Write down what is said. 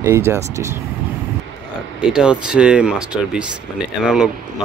এই জাহাজটির। আর এটা হচ্ছে মাস্টার বিচ, মানে অ্যানালগ।